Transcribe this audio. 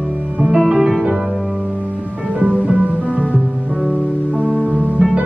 (no speech)